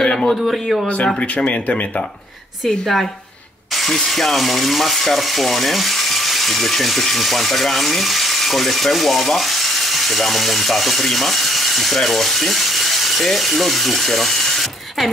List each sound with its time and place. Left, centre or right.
0.0 s a sound: centre
0.8 s speech: left
3.7 s speech: centre